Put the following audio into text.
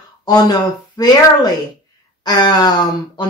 Unfairly.